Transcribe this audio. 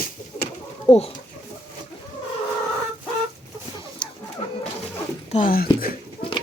О. Так.